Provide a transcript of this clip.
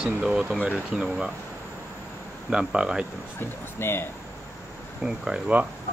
振動を止める機能が、ダンパーが入ってますね。入ってますね。今回は。